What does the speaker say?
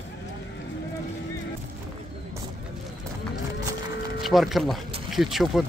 تبارك الله كي تشوفوا.